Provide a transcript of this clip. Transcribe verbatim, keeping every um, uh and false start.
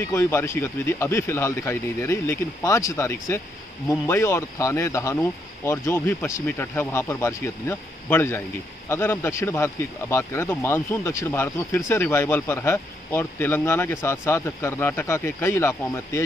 कोई बारिश की गतिविधि अभी फिलहाल दिखाई नहीं दे रही, लेकिन पाँच तारीख से मुंबई और थाने, दहानू और जो भी पश्चिमी तट है वहां पर बारिश की गतिविधियां बढ़ जाएंगी। अगर हम दक्षिण भारत की बात करें तो मानसून दक्षिण भारत में फिर से रिवाइवल पर है और तेलंगाना के साथ साथ कर्नाटका के कई इलाकों में तेज।